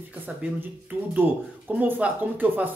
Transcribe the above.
Fica sabendo de tudo. Como que eu faço?